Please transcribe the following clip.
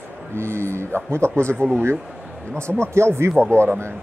E muita coisa evoluiu. E nós estamos aqui ao vivo agora, né?